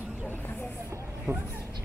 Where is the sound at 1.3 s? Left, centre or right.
Right.